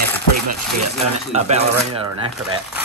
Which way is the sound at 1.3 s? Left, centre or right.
Centre.